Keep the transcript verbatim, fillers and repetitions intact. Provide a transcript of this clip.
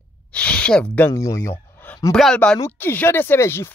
Chef gang Yonyon. M'pral ba nou ki jan D C P J.